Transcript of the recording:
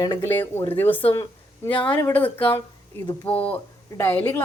ആണെങ്കിൽ ഒരു ദിവസം ഞാനിവിടെ നിൽക്കാം. ഇതിപ്പോൾ ഡെയിലി.